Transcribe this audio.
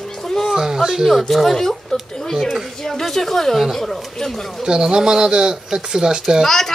このあれには使えるよ。だって流星カードあるから全部。じゃあ7マナで X 出して。